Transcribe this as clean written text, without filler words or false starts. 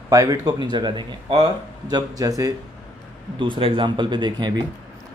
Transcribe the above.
Pivot को अपनी जगह देंगे। और जब जैसे दूसरे एग्जाम्पल पे देखें अभी,